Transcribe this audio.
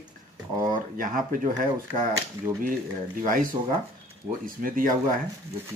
और यहाँ पे जो है उसका जो भी डिवाइस होगा वो इसमें दिया हुआ है, जो कि।